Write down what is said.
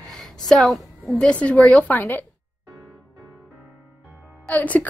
So this is where you'll find it. To